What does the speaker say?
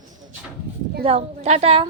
যাও, টাটা।